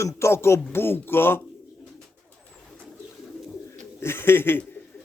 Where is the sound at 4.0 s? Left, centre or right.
Left.